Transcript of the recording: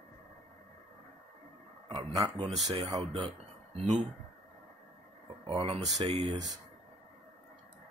I'm not going to say how Duck knew. All I'm going to say is